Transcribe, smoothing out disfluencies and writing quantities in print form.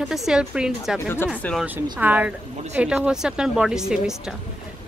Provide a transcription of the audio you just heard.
সাথে self print যাবে। হ্যাঁ, আর এটা হচ্ছে আপনার বডি সেমিসটা।